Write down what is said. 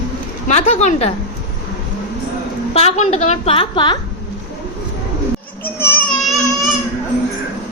মাথা কোনটা, পা কোনটা তোমার? পা পা।